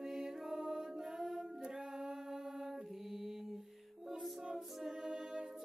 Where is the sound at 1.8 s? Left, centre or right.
Centre.